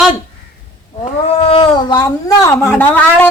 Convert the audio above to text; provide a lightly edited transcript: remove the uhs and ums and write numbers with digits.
ഓ, വന്നോ മണവാളൻ.